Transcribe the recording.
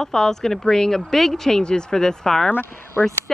Fall is going to bring big changes for this farm. We're